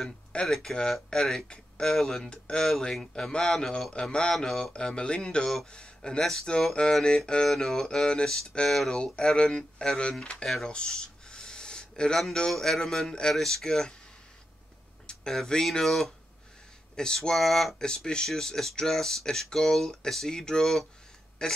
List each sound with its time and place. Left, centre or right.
0.3 s speech: centre
2.2 s speech: centre
8.9 s speech: centre
10.7 s a sound: centre
12.4 s speech: centre
15.0 s speech: centre
17.8 s speech: centre